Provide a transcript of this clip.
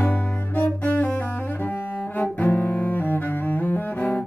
(no speech)